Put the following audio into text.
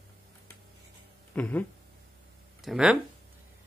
تمام.